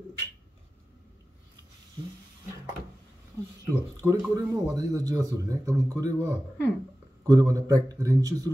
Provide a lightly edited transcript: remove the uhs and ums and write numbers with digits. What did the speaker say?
とかこれも私たちがするね。多分これは、これはね、練習する。